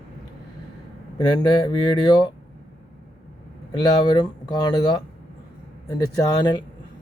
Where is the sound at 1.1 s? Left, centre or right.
Centre.